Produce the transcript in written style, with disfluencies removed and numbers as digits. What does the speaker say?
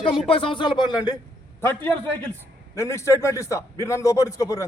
30 సంవత్సరాల బండ్లు అండి, 30 ఇయర్స్ వెహికల్స్. నేను మీకు స్టేట్మెంట్ ఇస్తా, మీరు నన్ను లోపల తీసుకోపోరు.